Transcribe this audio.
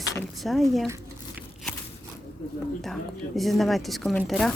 Сальця є. Так, зізнавайтесь в коментарях.